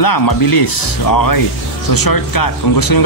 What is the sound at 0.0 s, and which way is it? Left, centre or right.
Speech, left.